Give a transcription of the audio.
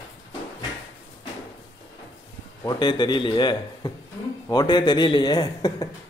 ஓட்டையே தெரியலையே, ஓட்டையே தெரியலையே.